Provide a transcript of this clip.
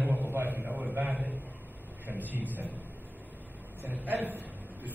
هو قباء الأول بعد 50 سنة. سنة.